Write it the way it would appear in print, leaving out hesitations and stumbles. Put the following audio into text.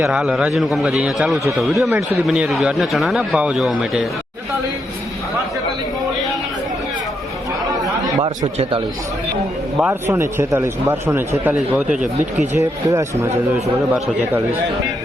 અત્યારે હાલ હરાજીનું કામકાજ અહીંયા ચાલુ છે, તો વિડીયો એન્ડ સુધી બની રહેજો આજના ચણાના ભાવ જોવા માટે. 1246, 1246, 1246 ભાવ થયો છે. બીટકી છે, પીળાશમાં છે, જોઈ શકો છો, 1246.